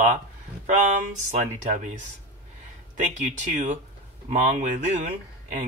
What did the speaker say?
From Slendytubbies. Thank you to Mong Wei Loon and